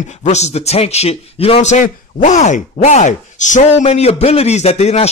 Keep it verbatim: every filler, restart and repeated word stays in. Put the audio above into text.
versus the tank shit. You know what I'm saying? Why? Why? So many abilities that they're not.